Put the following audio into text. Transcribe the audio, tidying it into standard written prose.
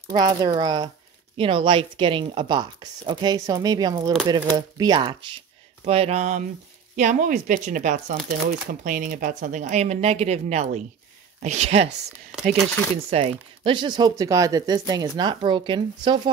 Rather, you know, liked getting a box. Okay, so maybe I'm a little bit of a biatch. But, yeah, I'm always bitching about something, always complaining about something. I am a negative Nelly, I guess you can say. Let's just hope to God that this thing is not broken. So far,